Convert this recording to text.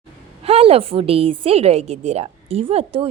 Hello foodies, ಎಲ್ಲರೂ ಹೇಗಿದ್ದೀರಾ? ಇವತ್ತು